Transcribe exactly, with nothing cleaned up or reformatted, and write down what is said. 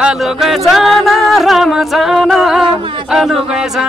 आलु चना राम चना आलु।